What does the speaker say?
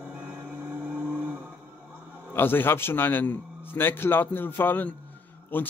Also ich habe schon einen Snackladen überfallen und